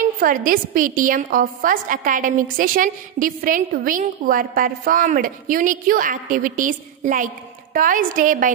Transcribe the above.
For this PTM of first academic session, different wing were performed unique activities like Toys Day by.